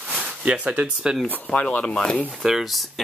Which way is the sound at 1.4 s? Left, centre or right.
Left.